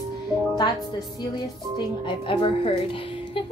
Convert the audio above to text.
That's the silliest thing I've ever heard.